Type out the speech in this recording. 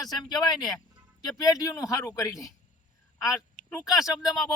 એમ કહેવાય ને કે પેઢીઓનું સારું કરી લે. આ ટૂંકા શબ્દમાં.